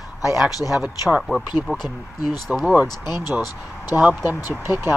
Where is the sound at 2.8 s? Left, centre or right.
Left.